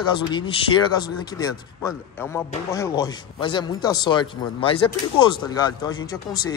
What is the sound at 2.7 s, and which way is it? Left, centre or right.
A man's voice, centre.